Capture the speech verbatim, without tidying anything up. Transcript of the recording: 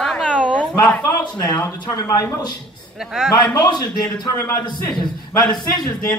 Come on. My thoughts now determine my emotions. My emotions then determine my decisions. My decisions then